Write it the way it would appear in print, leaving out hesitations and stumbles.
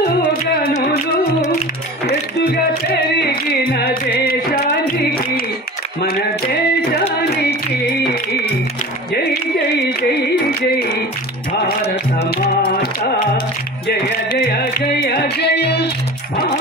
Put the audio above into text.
గనులు ఎత్తుగా పెరిగిన దేశానికి, మన దేశానికి జై జై జై జై భారత మాత, జయ జయ జయ జయ.